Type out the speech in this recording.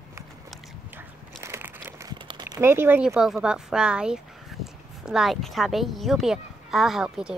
Maybe when you're both about 5, like Tabby, I'll help you do.